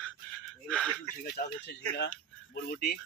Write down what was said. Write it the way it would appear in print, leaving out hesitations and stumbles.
প্রচুর ঝিঙা চাষ হচ্ছে, ঝিঙা, বরবটি।